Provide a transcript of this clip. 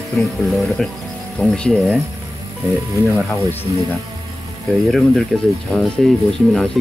스프링클러를 동시에 운영을 하고 있습니다. 여러분들께서 자세히 보시면.